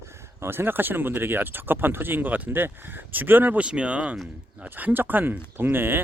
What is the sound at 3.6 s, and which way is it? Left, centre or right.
Speech, centre.